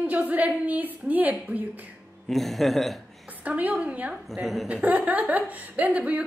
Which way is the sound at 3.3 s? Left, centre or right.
Right.